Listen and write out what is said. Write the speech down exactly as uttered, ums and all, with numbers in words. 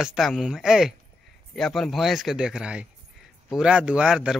रास्ता मुंह में। ए ये अपन भैंस के देख रहा है पूरा द्वार दर।